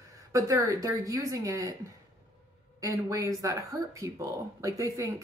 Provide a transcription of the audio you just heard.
But they're using it in ways that hurt people. Like they think